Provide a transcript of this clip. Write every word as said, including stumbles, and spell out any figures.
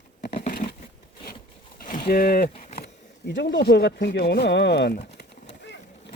이제 이 정도 벌 같은 경우는.